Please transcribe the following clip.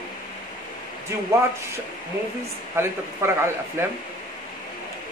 Do you watch movies؟ هل انت بتتفرج على الأفلام؟